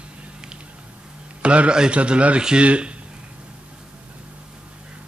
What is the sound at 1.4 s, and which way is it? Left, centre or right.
Speech, right.